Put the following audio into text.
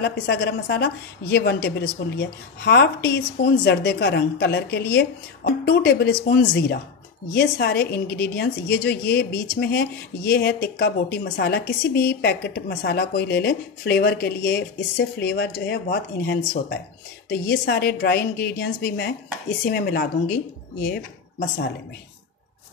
पिसा गरम मसाला, ये 1 टेबल स्पून लिया है। Half teaspoon जर्दे का रंग कलर के लिए और 2 टेबल स्पून ज़ीरा। ये सारे इंग्रेडिएंट्स, ये जो ये बीच में है ये है टिक्का बोटी मसाला। किसी भी पैकेट मसाला कोई ले लें फ्लेवर के लिए, इससे फ्लेवर जो है बहुत इन्हेंस होता है। तो ये सारे ड्राई इंग्रेडिएंट्स भी मैं इसी में मिला दूँगी ये मसाले में।